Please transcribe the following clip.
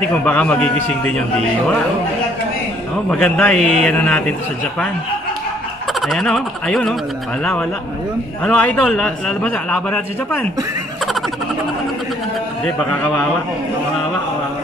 Kung baka magigising din yung diwa. Oh, maganda eh, ano natin to sa Japan. Ayan oh, ayun oh. Wala, wala. Ayun. Ano idol, lalabas, laban natin sa Japan. Hindi, baka kawawa. Kawawa, kawawa.